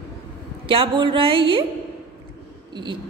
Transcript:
क्या बोल रहा है ये?